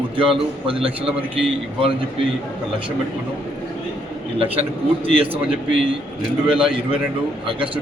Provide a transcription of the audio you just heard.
ఉద్యోగాలు 10 లక్షల మందికి ఇవ్వాలని చెప్పి ఒక లక్ష్యం పెట్టుకున్నాం. ఈ లక్ష్యాన్ని పూర్తి చేస్తామని చెప్పి 2022 ఆగస్టు.